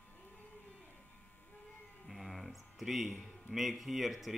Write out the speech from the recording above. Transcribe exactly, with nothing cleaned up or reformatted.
Uh, three, make here three.